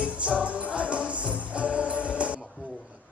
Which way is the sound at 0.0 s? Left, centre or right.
Right.